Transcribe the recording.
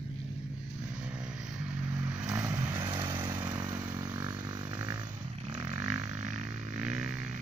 (no speech)